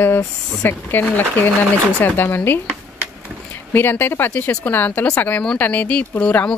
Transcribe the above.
Second lucky విన్నర్ని చూసేద్దామండి. మీరు ఎంతైతే పర్చేస్ చేసుకున్నారు అంతలో సగం అమౌంట్ అనేది ఇప్పుడు రాము.